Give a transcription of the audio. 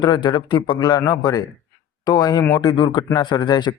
ઝડપથી પગલાં ન ભરે તો અહીં મોટી દુર્ઘટના સર્જાઈ શકે.